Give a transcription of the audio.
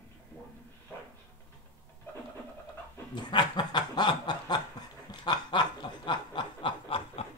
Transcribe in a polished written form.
One, fight.